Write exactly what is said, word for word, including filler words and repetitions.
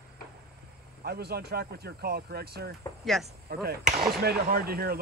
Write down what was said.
I was on track with your call, correct, sir? Yes. Okay, just made it hard to hear a little.